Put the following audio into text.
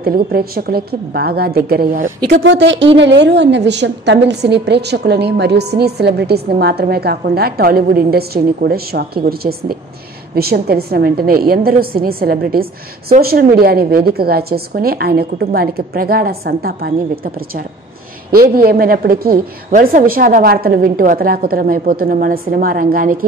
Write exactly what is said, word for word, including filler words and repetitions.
తెలుగు ప్రేక్షకులకి బాగా దగ్గరయ్యారు. ఇకపోతే ఈయన లేరు అన్న విషయం తమిళ సినీ ప్రేక్షకులని మరియు సినీ సెలబ్రిటీస్ ని మాత్రమే కాకుండా టాలీవుడ్ ఇండస్ట్రీని కూడా షాక్ కి గురిచేసింది. విషయం తెలిసిన వెంటనే ఎందరో సినీ సెలబ్రిటీస్ సోషల్ మీడియాని వేదికగా చేసుకుని ఆయన కుటుంబానికి ప్రగాఢ సంతాపాన్ని వ్యక్తపరిచారు. ఏది ఏమైనప్పటికీ వరుస విషాద వార్తలు వింటూ అతలాకుతలమైపోతున్న మన సినిమా రంగానికి.